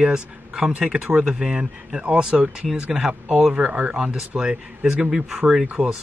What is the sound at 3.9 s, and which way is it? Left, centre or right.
Speech, centre.